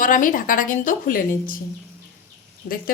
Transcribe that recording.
এবার আমি ঢাকাটা কিন্তু খুলে নিচ্ছি। দেখতে।